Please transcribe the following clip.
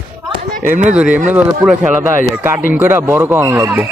এমনি ধরি, এমনি ধরলে পুরো খেলা দেওয়া যায়, কাটিং করে বড় করানো লাগবো।